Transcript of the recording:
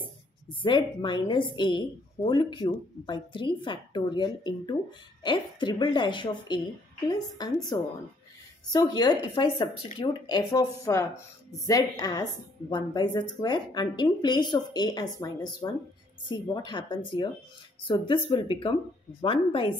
Z minus a whole cube by 3 factorial into f triple dash of a plus and so on. So here if I substitute f of z as 1 by z square and in place of a as minus 1, see what happens here. So this will become 1 by